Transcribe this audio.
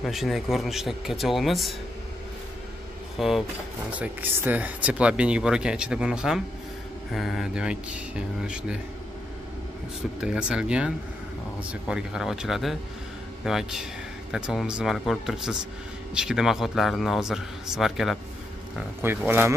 Mana shunday ko'rinishda kotelimiz. Xo'p, 18 ta теплообменник bor ekan ichida buni ham. Demak, mana shunday uslubda yasalgan, og'zi yuqoriga qarab ochiladi. Demak, kotelimizni mana ko'rib turibsiz, ichki дымоход larini hozir svarkalab qo'yib olamiz.